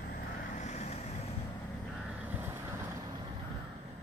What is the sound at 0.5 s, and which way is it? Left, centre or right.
Vehicle, left.